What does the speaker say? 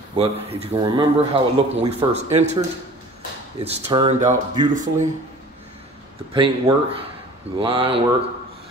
But if you can remember how it looked when we first entered, it's turned out beautifully. The paint work, the line work.